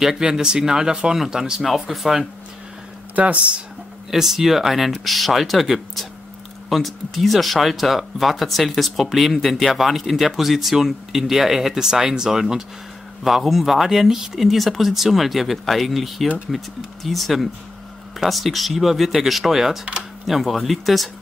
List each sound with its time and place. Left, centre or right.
0.0 s speech: centre
3.2 s speech: right
4.1 s speech: centre
20.2 s speech: centre